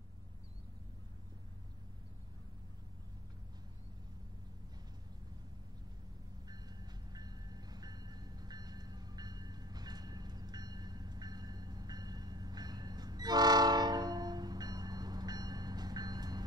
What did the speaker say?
(no speech)